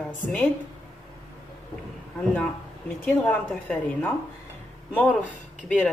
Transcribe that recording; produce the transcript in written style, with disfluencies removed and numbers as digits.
سميد، عندنا 200 غرام تاع فرينه، مغرف كبيرة.